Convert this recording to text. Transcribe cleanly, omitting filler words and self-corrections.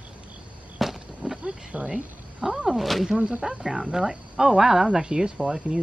Actually, oh, these ones with backgrounds. I like, oh wow, that one's actually useful. I can use